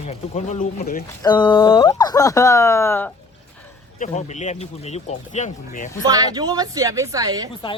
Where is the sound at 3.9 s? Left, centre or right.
Left.